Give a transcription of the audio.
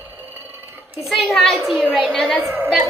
He's saying hi to you right now. That.